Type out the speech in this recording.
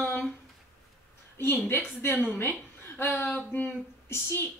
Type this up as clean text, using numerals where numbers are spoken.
index de nume și